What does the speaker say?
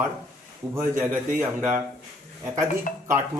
উভয় জায়গাতেই আমরা একাধিক কাট।